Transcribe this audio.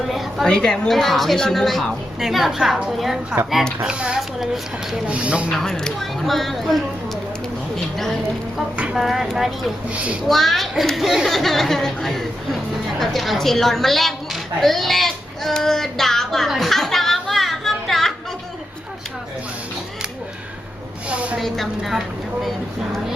อันนี้แดงม่วงขาวนี่ชื่อม่วงขาว แดงม่วงขาว ตัวเนี้ย กับม่วงขาว ม้าตัวละมิกับเชลอน นกน้อยเลย มา ร้องเพลงได้ ก็มาดี ว้าย เราจะเอาเชลอนมาแลก เออดาบอ่ะข้ามดาบอ่ะข้ามดาบ ในตำนานจะเป็น